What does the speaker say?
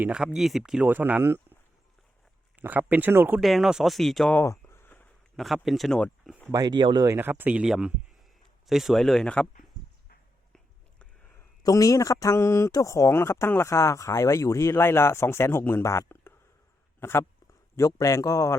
นะครับ20 กิโลเท่านั้น นะครับ เป็นโฉนดคุดแดงนส4จ นะครับ เป็นโฉนดใบเดียวเลยนะครับ สี่เหลี่ยม สวยๆเลยนะครับ ตรงนี้นะครับทางเจ้าของนะครับตั้งราคาขายไว้อยู่ที่ไร่ละ260,000 บาท นะครับ ยกแปลงก็